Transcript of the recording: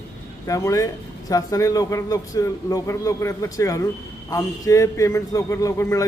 त्यामुळे शासनाने लवकरात लवकर यात लक्ष घालून आमचे पेमेंट लवकरात लवकर मिळावे.